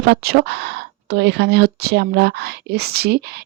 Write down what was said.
পাচ্ছ। তো এখানে হচ্ছে আমরা এসছি।